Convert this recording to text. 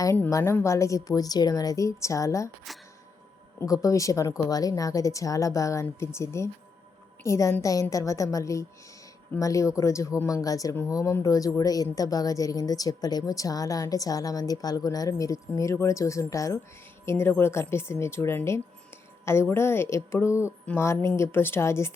And మనం వాళ్ళకి పూజ చేయడం అనేది చాలా గొప్ప విషయం అనుకోవాలి. నాకైతే చాలా బాగా అనిపించింది. ఇదంతా అయిన తర్వాత మళ్ళీ మళ్ళీ ఒకరోజు హోమం కాల్చడం. హోమం రోజు కూడా ఎంత బాగా జరిగిందో చెప్పలేము. చాలా అంటే చాలామంది పాల్గొన్నారు. మీరు కూడా చూసుంటారు. ఇందులో కూడా కనిపిస్తుంది చూడండి. అది కూడా ఎప్పుడు మార్నింగ్ ఎప్పుడు స్టార్ట్ చేస్తే.